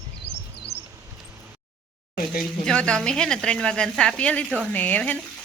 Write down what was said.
જો તો અમે હે ને 3 વાગ્યાને ચા પીએ લીધો ને એ હે ને.